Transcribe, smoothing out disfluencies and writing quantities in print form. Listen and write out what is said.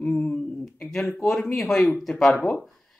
একজন কর্মী হয়ে উঠতে পারবো।